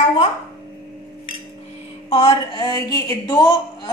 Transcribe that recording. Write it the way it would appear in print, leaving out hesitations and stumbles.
हुआ और ये दो।